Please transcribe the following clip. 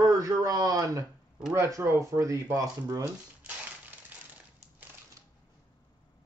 Bergeron retro for the Boston Bruins.